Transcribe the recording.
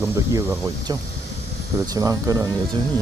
지금도 이어가고 있죠. 그렇지만 그는 여전히.